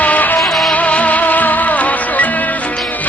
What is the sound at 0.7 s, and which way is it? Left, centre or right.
Music, left.